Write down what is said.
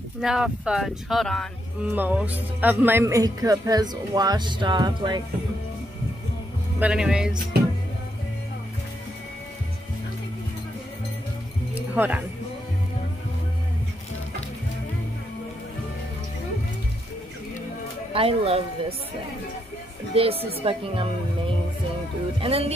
Now fudge, hold on. Most of my makeup has washed off, like, but anyways. Hold on. I love this thing. This is fucking amazing, dude. And then